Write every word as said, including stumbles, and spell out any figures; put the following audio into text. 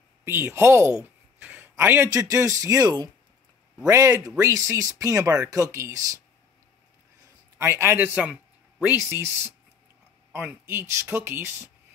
Behold, I introduce you Red Reese's Peanut Butter Cookies. I added some Reese's on each cookies.